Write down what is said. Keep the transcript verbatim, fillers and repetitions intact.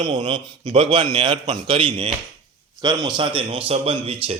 કર્મોનો ભગવાનને અર્પણ કરીને કર્મો સાથેનો સંબંધ વિચ્છેદ.